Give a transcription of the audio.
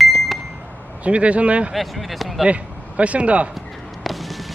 준비되셨나요? 네, 준비됐습니다. 네, 가겠습니다.